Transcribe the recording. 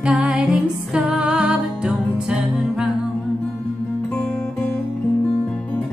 Guiding star, but don't turn round.